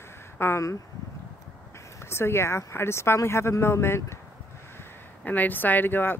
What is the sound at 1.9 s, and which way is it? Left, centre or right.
Speech, left.